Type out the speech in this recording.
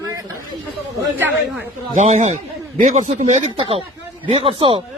জামাই হয়। জামাই হয়। বিয়ে করছো তুমি? এদিক তাকাও, বিয়ে করছো?